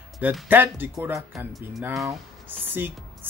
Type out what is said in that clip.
The third decoder can be now 6.